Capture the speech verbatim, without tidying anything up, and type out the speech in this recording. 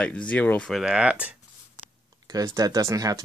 Zero for that, because that doesn't have to.